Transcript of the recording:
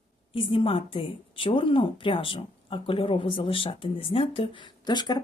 І знімати чорну пряжу, а кольорову залишати не знятою до шкарпетки.